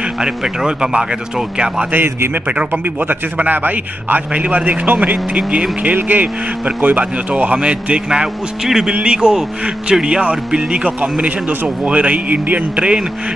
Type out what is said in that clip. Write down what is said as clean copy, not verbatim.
अरे petrol pump आ गए दोस्तों, क्या बात है। इस गेम में पेट्रोल पंप भी बहुत अच्छे से बनाया भाई, आज पहली बार देख रहा हूँ मैं इतनी गेम खेल के। पर कोई बात नहीं दोस्तों, हमें देखना है उस चिड़ बिल्ली को, चिड़िया और बिल्ली का कॉम्बिनेशन दोस्तों। वो है रही इंडियन ट्रेन।